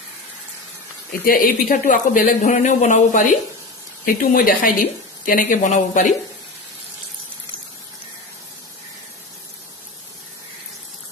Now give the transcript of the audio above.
এতিয়া এই পিঠাটো আকৌ বেলেগ ধৰণেও বনাব পাৰি, সেইটো মই দেখাই দিম কেনেকে বনাব পাৰি।